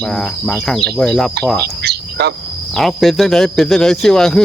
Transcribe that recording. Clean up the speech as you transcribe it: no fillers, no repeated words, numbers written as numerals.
มาบางครั้งก็บ่ได้รับพ่อ ครับ เอาเป็นจังไดเป็นจังไดสิว่า